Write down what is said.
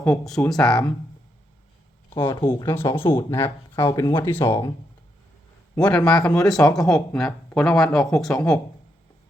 603 ก็ถูกทั้ง 2 สูตรนะครับ เข้าเป็นงวดที่ 2 งวดถัดมาคำนวณได้ 2 กับ 6 นะครับ ผลรางวัลออก 626